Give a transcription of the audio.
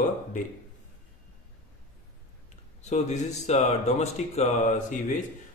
Per day. So this is domestic sewage.